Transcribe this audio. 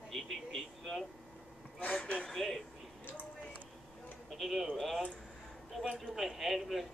Eating pizza. What else can I say? I don't know. What went through my head when I was